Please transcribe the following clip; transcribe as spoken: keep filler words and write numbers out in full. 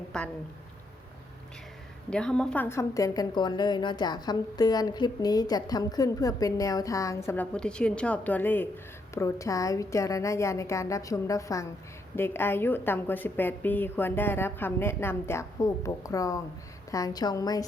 ปัน เดี๋ยวเรามาฟังคำเตือนกันก่อนเลยเนอกจากคำเตือนคลิปนี้จัดทำขึ้นเพื่อเป็นแนวทางสำหรับผู้ที่ชื่นชอบตัวเลข โปรดใช้วิจารณญาณในการรับชมรับฟัง เด็กอายุต่ำกว่า สิบแปด ปีควรได้รับคำแนะนำจากผู้ปกครอง ทางช่องไม่